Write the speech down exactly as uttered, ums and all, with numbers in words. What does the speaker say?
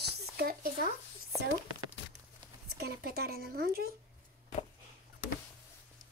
Skirt is off, so it's gonna put that in the laundry.